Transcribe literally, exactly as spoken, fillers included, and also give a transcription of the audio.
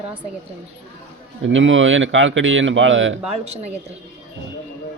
ತ್ರಾಸ ಆಗೈತ್ರಿ. ನಿಮ್ಮ ಏನು ಕಾಳು ಕಡಿ ಏನು ಭಾಳ? ಭಾಳ ಲುಕ್ಸಾನ್ ಆಗೈತ್ರಿ.